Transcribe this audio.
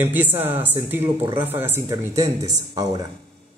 Empieza a sentirlo por ráfagas intermitentes ahora.